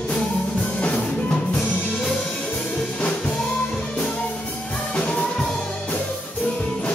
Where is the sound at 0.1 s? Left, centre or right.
Left.